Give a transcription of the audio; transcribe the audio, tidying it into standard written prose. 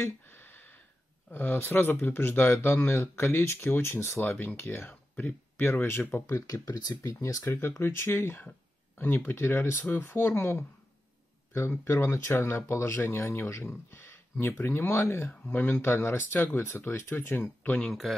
Сразу предупреждаю, данные колечки очень слабенькие. При первой же попытке прицепить несколько ключей они потеряли свою форму. Первоначальное положение они уже не принимали, моментально растягиваются, то есть очень тоненькая.